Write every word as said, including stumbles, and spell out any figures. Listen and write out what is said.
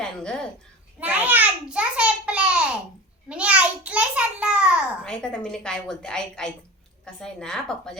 Plan ग. नाही, आजच आहे प्लॅन. मी ऐकलंय सगळं. ऐक आता मी काय बोलते, ऐक ऐक. कसं आहे ना, पप्पाच्या.